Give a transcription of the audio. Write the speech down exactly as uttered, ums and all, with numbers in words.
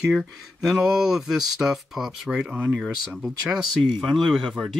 Here, and all of this stuff pops right on your assembled chassis. Finally, we have our